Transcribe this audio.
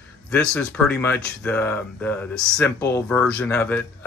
This is pretty much the simple version of it.